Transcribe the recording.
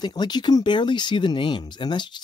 Like, you can barely see the names, and that's